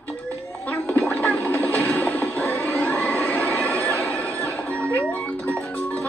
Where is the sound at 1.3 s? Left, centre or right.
Left.